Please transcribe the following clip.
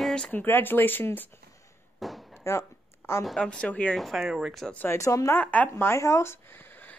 Congratulations. Yeah, I'm still hearing fireworks outside. So I'm not at my house.